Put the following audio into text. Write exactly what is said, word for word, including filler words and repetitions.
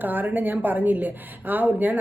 കാരണം ഞാൻ പറഞ്ഞില്ലേ, ആ ഒരു ഞാൻ.